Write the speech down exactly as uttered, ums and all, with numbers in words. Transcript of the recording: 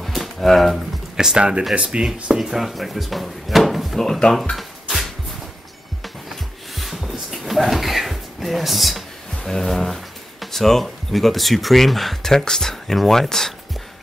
Um, a standard S B sneaker like this one over here, not a Dunk. Let's get back this. Uh, so we got the Supreme text in white.